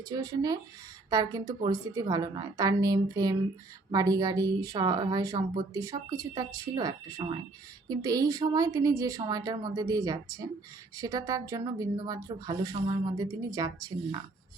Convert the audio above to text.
সিচুয়েশনে তার কিন্তু পরিস্থিতি ভালো নয়। তার নেম ফেম, বাড়ি গাড়ি, সহায় সম্পত্তি সব কিছু তার ছিল একটা সময়, কিন্তু এই সময় তিনি যে সময়টার মধ্যে দিয়ে যাচ্ছেন সেটা তার জন্য বিন্দুমাত্র ভালো সময়ের মধ্যে তিনি যাচ্ছেন না।